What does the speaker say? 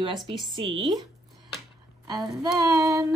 USB-C. And then